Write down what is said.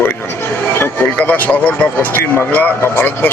প্রয়োজন। তো কলকাতা শহর বা পশ্চিম বাংলা বা ভারতবর্ষ।